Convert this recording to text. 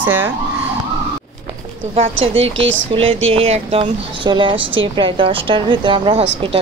তো বাচ্চাদেরকে স্কুলে দিয়েই একদম চলে আসছি, প্রায় 10টার ভেতর আমরা হসপিটাল।